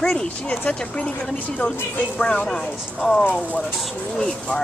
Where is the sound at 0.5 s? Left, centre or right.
Left.